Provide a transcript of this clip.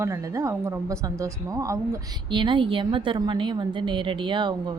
நல்லது. அவங்க ரொம்ப சந்தோஷமாகவும் அவங்க, ஏன்னா யம தர்மனே வந்து நேரடியாக அவங்க.